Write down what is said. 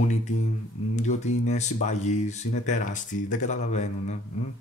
Διότι είναι συμπαγείς, είναι τεράστιοι, δεν καταλαβαίνουν.